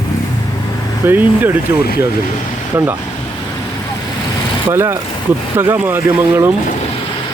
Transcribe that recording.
Paint അടിച്ച് വൃത്തിയാക്കുന്നു. കണ്ട, പല കുത്തക മാധ്യമങ്ങളും.